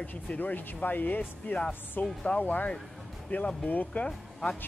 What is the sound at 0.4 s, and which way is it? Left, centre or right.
Speech, left.